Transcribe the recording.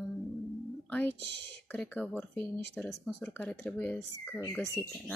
Aici cred că vor fi niște răspunsuri care trebuie găsite. Da?